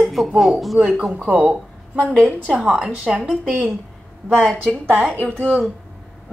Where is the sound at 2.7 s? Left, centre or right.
Centre.